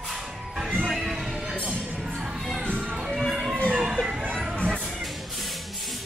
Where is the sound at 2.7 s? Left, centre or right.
Right.